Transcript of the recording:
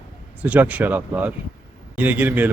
Sıcak şaraplar. Yine girmeyelim.